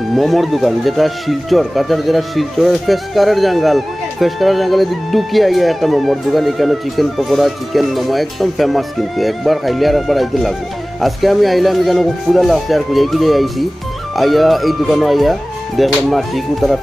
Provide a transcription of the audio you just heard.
মোমোর দোকান, যেটা শিলচর, কাছাড় জেলার শিলচরের ফেসকারের জাঙ্গাল, ফেসকারের জাঙ্গালে ঢুকিয়ে আইয়া একটা মোমোর দোকান। এখানে চিকেন পকোড়া, চিকেন মোমো একদম ফেমাস, কিন্তু একবার খাইলে আর একবার আইতে লাগবো। আজকে আমি আইলাম এখানে, খুব ক্ষুধা লাগছে আর খুঁজাই খুঁজাই আইছি। আইয়া এই দোকানও আইয়া দেখলাম না ঠিকও তারা।